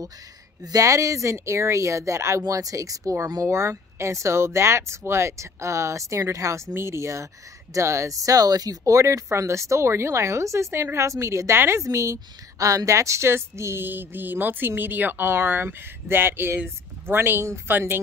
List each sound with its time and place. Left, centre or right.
0.7 s speech: right
2.4 s speech: right
3.4 s speech: right